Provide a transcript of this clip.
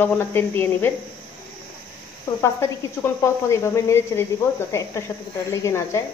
লবণ আর তেল দিয়ে নেবেন। তবে পাস্তাটি কিছুক্ষণ পর পর এভাবে নেড়ে চেড়ে দিব যাতে একটার সাথে এটা লেগে না যায়।